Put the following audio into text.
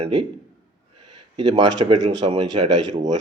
అండి. ఇది మాస్టర్ బెడ్రూమ్కి సంబంధించిన అటాచ్డ్.